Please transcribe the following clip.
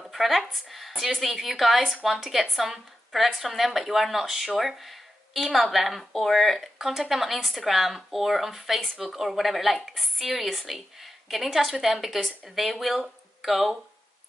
The products. Seriously, if you guys want to get some products from them but you are not sure, email them or contact them on Instagram or on Facebook or whatever. Like, seriously, get in touch with them because they will go